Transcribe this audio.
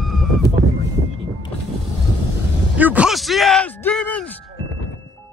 What the fuck am I eating? You pussy ass demons!